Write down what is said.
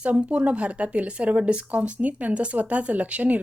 संपूर्ण भारतातील सर्व डिस्कॉम्सनी त्यांचं स्वतःचं लक्ष्य.